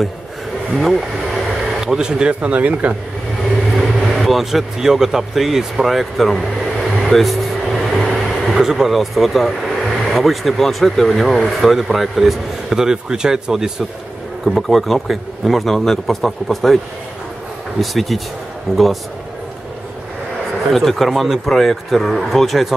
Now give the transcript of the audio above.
Ну, вот еще интересная новинка. Планшет Yoga Tab 3 с проектором. То есть, покажи, пожалуйста, вот обычный планшет, и у него встроенный проектор есть, который включается вот здесь вот боковой кнопкой. И можно на эту поставку поставить и светить в глаз. Это карманный проектор. Получается,